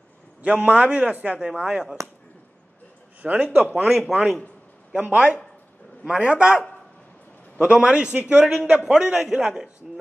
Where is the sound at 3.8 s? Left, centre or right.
Centre.